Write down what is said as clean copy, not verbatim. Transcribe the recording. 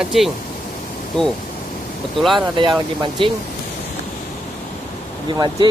Mancing. Tuh, kebetulan ada yang lagi mancing. Lagi mancing.